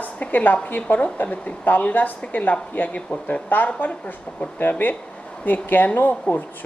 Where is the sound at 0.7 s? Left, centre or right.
Left.